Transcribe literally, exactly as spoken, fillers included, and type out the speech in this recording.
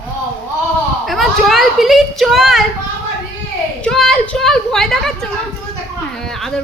এবার চল প্লিজ, চল চল চল, ভয় দেখাচ্ছে। হ্যাঁ, আদর।